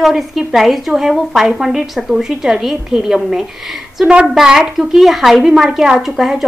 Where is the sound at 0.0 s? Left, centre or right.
Centre.